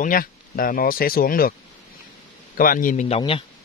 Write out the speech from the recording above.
Nhá, là nó sẽ xuống được. Các bạn nhìn mình đóng nhá.